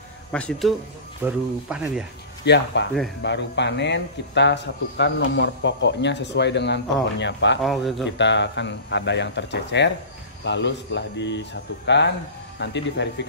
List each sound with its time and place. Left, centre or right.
0.3 s speech: centre
2.4 s speech: left
7.6 s speech: centre
8.0 s speech: left